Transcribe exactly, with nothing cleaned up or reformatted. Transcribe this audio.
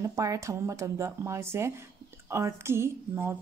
ꯄꯥꯏꯔ ꯊꯝꯕ ꯃꯇꯝꯗ ꯃꯥꯁꯦ ꯑꯥꯔꯠꯀꯤ ꯅꯣꯔꯠ.